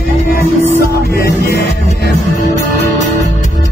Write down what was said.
Sobie nie wiem.